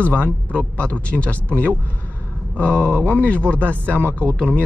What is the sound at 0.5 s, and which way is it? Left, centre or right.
Speech, left.